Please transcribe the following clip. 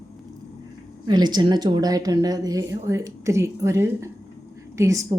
വെളിച്ചെണ്ണ ചൂടായിട്ടുണ്ട്. അത് ഇത്തിരി ഒരു ടീസ്പൂൺ.